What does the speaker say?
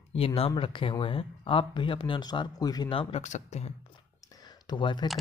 ये नाम रखे हुए हैं, आप भी अपने अनुसार कोई भी नाम रख सकते हैं। तो वाईफाई।